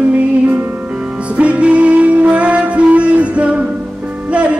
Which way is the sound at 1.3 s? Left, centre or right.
Right.